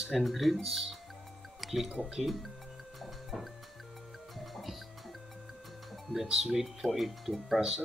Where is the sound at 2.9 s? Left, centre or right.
Centre.